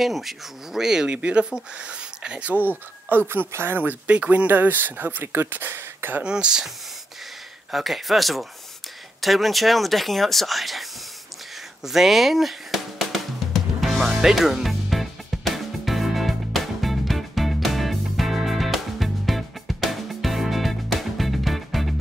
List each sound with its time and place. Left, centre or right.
0.0 s speech: centre; by 3.9 s right
4.1 s speech: centre
6.2 s speech: centre
7.7 s speech: centre
11.8 s drum: centre